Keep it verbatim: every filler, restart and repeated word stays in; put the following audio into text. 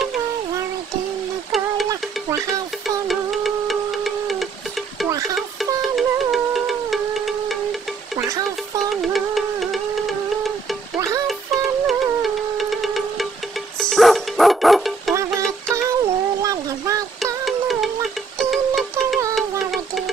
La vaca Lula, la vaca Lula, tiene cabeza.